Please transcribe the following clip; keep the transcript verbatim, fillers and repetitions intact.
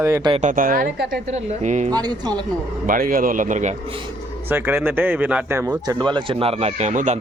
ఎట్టా ఎట్టా బాడీ కాదు వాళ్ళందరుగా. సో ఇక్కడ ఏంటంటే ఇవి నాటినాము, చెండు వల్ల చిన్నారు నాటినాము. దాని.